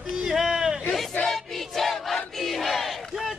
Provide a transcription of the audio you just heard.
है, इसके पीछे वर्दी है। ये।